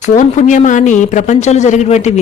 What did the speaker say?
Phone పుణ్యమా అని ప్రపంచంలో జరిగేటువంటి.